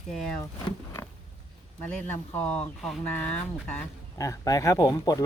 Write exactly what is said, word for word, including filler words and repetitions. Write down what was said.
แจว มาเล่นลำคลองคลองน้ำค่ะ อ่ะไปครับผมปลด